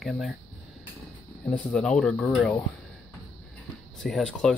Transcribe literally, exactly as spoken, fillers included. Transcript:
In there. And this is an older grill. See how it's close.